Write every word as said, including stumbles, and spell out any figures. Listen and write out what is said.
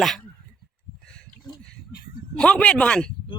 ล่ะหกเมตรบ่หัน.